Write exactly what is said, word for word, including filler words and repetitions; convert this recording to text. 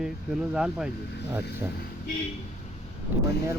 केलं जायला पाहिजे. अच्छा. मन्यार.